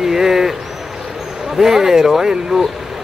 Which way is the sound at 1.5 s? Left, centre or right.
Centre.